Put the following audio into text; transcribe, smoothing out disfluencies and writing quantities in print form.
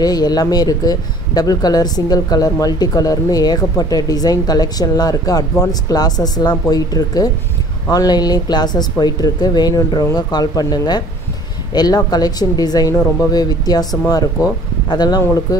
எல்லாமே இருக்குது. Double colour, single colour, multi கலர்னு ஏகப்பட்ட டிசைன் கலெக்ஷன்லாம் இருக்குது. அட்வான்ஸ் கிளாஸஸ்லாம் போயிட்டுருக்கு. ஆன்லைன்லேயும் கிளாஸஸ் போயிட்டுருக்கு. வேணுன்றவங்க கால் பண்ணுங்கள். எல்லா கலெக்ஷன் டிசைனும் ரொம்பவே வித்தியாசமாக இருக்கும். அதெல்லாம் உங்களுக்கு.